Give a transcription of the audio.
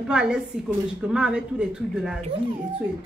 Un peu à l'aise psychologiquement avec tous les trucs de la vie et tout.